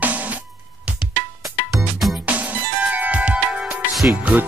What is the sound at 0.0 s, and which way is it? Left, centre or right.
Music, right.